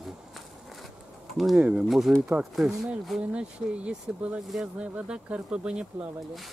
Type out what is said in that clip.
No nie wiem, może i tak też. Понимаешь, бо иначе, если была грязная вода, карпы бы не плавали.